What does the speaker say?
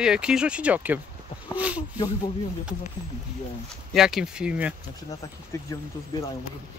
Kij rzucić okiem. Ja chyba wiem, ja to na filmie widziałem. Jakim filmie? Znaczy na takich tych, gdzie oni to zbierają, może być.